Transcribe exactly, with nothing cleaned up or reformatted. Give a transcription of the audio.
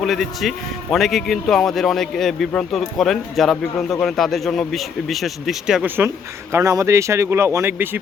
বলে দিচ্ছি। অনেকে কিন্তু আমাদের অনেক বিভ্রান্ত করেন, যারা বিভ্রান্ত করেন তাদের জন্য বিশেষ দৃষ্টি আকর্ষণ, কারণ আমাদের এই শাড়িগুলো অনেক বেশি।